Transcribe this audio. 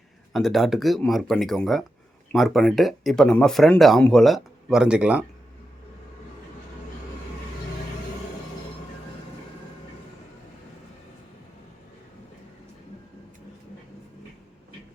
அந்த டாட்டுக்கு மார்க் பண்ணிக்கோங்க. மார்க் பண்ணிவிட்டு இப்போ நம்ம ஃப்ரண்ட் ஆம்ஹோலை வரைஞ்சிக்கலாம்.